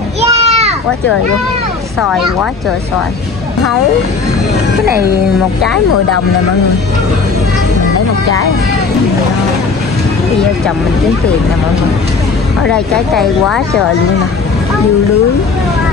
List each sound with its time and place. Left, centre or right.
0.2 s children playing: centre
12.6 s speech: centre